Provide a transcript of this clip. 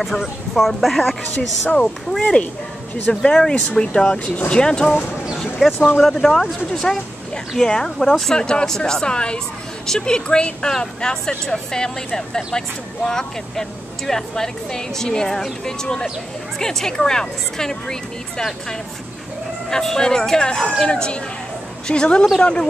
Her far back. She's so pretty. She's a very sweet dog. She's gentle. She gets along with other dogs, would you say? Yeah. Yeah. What else can you tell us Dogs her about her? size. She'll be a great asset to a family that likes to walk and do athletic things. She needs an individual that is going to take her out. This kind of breed needs that kind of athletic energy. She's a little bit underweight.